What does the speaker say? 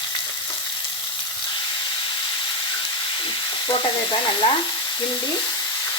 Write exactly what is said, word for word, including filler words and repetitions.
போட்டதை இப்போ நல்லா கிண்டி.